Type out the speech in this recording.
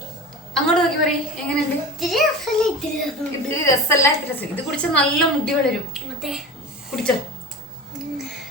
അങ്ങോട്ട് നോക്കി പറയും, എങ്ങനെയുണ്ട്? ഇത്തിരി രസമല്ലേ, ഇത്തിരി രസം. ഇത്തിരി രസമല്ല, ഇത്തിരി രസം. ഇത് കുടിച്ചാൽ നല്ല മുടി വളരും. അതെ. കുടിച്ചോ.